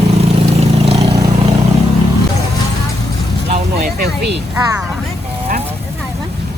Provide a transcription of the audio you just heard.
เราหน่วยเซลฟี่ อ่า ฮะ ถ่ายไหม